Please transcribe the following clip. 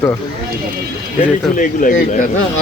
তো। এগুলো।